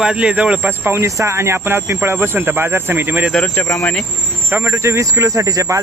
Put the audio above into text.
वाजले जवळपास 5:45 आणि आपण आहोत पिंपळगाव बसवंत बाजार समितीमध्ये. दररोजच्या प्रमाणे टोमॅटोच्या 20 किलोसाठीच्या बाजार.